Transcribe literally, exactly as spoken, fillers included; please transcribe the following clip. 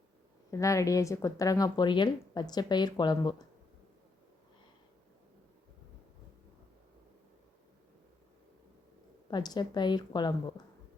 எல்லாம் ரெடி ஆயிடுச்சு. கொத்தரங்காய் பொரியல், பச்சை பயிர் குழம்பு. பச்சை பயிர் குழம்பு.